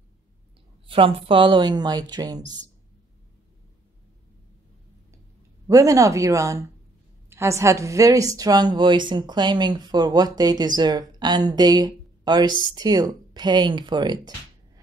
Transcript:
from following my dreams. Women of Iran has had very strong voice in claiming for what they deserve, and they are still paying for it.